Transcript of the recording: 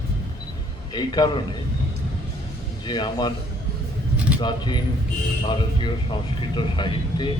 এই কারণে যে আমার প্রাচীন ভারতীয় সংস্কৃত সাহিত্যে।